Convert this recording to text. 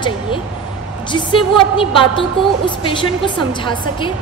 चाहिए, जिससे वो अपनी बातों को उस पेशेंट को समझा सके।